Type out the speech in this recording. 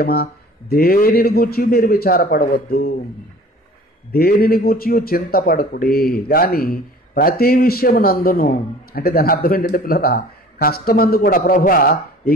దేనిని గూర్చి మీరు విచారపడవద్దు, దేనిని గూర్చి చింతపడకుడి, కానీ ప్రతి విషయమునందును. అంటే దాని అర్థం ఏంటంటే పిల్లరా, కష్టమందు కూడా ప్రభువా ఈ